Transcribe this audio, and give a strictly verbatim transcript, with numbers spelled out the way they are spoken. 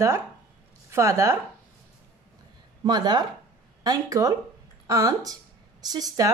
Father, mother, uncle, aunt, sister.